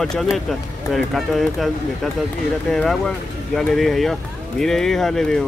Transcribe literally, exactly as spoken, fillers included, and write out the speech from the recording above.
Colchoneta, pero el caso de esta, de esta ir a traer agua, ya le dije yo, mire hija, le digo.